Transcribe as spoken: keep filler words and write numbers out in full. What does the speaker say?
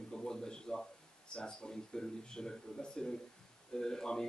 A boltba, és az a száz forint körüli sörökről beszélünk, ami.